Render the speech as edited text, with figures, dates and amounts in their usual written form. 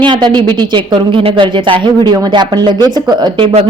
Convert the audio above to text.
आता DBT check करून घेणं गरजेचं आहे. व्हिडिओमध्ये आपण लगेच ते बघ.